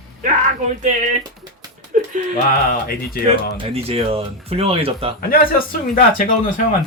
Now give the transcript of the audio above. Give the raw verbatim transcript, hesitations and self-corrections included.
야, 골대. 와, 애니재현. 애니재현 훌륭하게 졌다. 안녕하세요, 스토입니다. 제가 오늘 사용한